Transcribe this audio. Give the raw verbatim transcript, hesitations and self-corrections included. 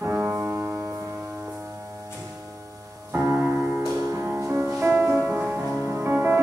(no speech)